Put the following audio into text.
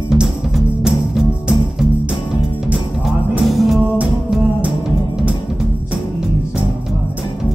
I need love to ease my mind.